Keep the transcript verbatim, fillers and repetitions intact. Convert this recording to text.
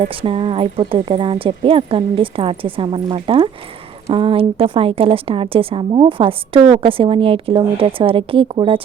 ప్రదక్షిణ అయిపోతుంది కదా అని చెప్పి అక్కడ నుండి స్టార్ట్ చేసామన్నమాట. ఇంకా ఫైవ్ కల్లా స్టార్ట్ చేసాము. ఫస్ట్ ఒక seven eight kilometres వరకు కూడా.